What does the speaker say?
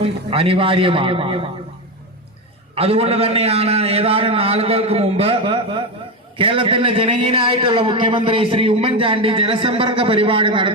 അനിവാര്യമാണ്. അതുകൊണ്ട് തന്നെയാണ് ഏതാനും നാളുകൾക്ക് മുമ്പ് കേരളത്തിന്റെ ജനകീയനായിട്ടുള്ള മുഖ്യമന്ത്രി ശ്രീ ഉമ്മൻചാണ്ടി ജനസമ്പർക്ക പരിപാടി.